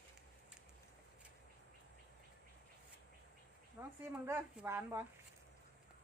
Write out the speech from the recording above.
ลองซีมึงเด้อหวานบ่